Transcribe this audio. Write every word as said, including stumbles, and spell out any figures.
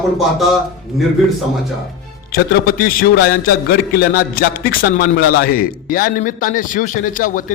आपण पाहता निर्भीड समाचार. छत्रपती शिवरायांच्या गड किल्ल्यांना जागतिक सन्मान मिळाला आहे. या निमित्ताने शिवसेनेच्या वतीने.